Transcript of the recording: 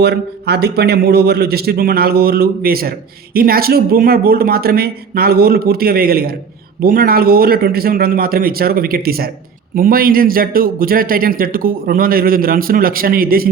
Over, Hardik Pandya 3 ఓవర్లు, జస్ప్రీత్ బుమ్రా 4 ఓవర్లు వేశారు. ఈ మ్యాచ్లో బుమ్రా, బోల్ట్ మాత్రమే 4 ఓవర్లు పూర్తిగా వేయగలిగారు. బుమ్రా 4 ఓవర్లు 27 రన్లు మాత్రమే ఇచ్చారు, ఒక వికెట్ తీశారు. ముంబై ఇండియన్స్ జట్టు గుజరాత్ టైటన్స్ జట్టుకు 229 రన్స్ను లక్ష్యాన్ని నిర్దేశించింది.